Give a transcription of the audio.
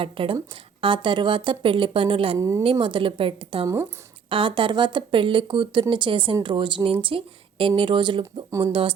కట్టడం, ఆ తర్వాత పెళ్లి పనులన్నీ మొదలు పెడతాము. ఆ తర్వాత పెళ్లి కూతుర్ని చేసిన రోజు నుంచి ఎన్ని రోజులు ముందు.